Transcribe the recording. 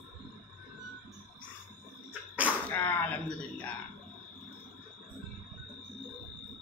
আলহামদুলিল্লাহ।